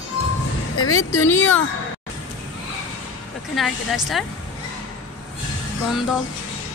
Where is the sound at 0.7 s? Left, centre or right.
Left.